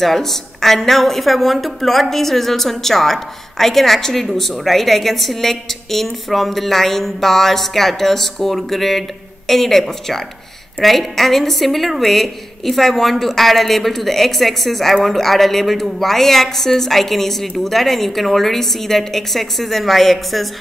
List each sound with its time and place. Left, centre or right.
0.0 s a woman's voice: centre